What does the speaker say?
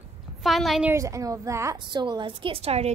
fine liners and all that. So let's get started.